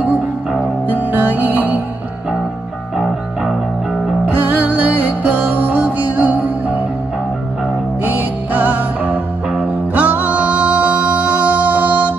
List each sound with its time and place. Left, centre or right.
0.8 s music: right
4.3 s music: right
8.0 s music: right